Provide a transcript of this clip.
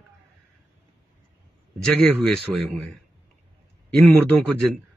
जगे हुए सोए हुए हैं। इन मुर्दों को।